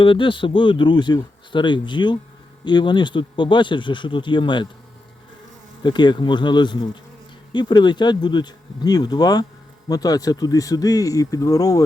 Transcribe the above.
Приведе з собою друзів, старих бджіл, і вони ж тут побачать, що тут є мед, такий, як можна лизнути. І прилетять, будуть днів два мотатися туди-сюди і підворовувати.